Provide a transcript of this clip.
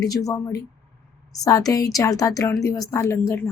જોવા મળી. સાથે અહીં ચાલતા 3 દિવસના લંગરના.